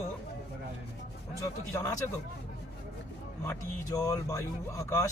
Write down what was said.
পঞ্চতত্ত্ব কি জানা আছে তো? মাটি, জল, বায়ু, আকাশ।